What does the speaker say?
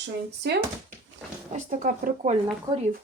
Шинці. Ось така прикольна корівка.